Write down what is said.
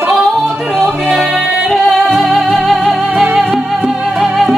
Otro querer.